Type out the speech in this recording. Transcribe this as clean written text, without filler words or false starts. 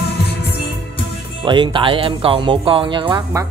Và hiện tại em còn một con nha các bác. Bác.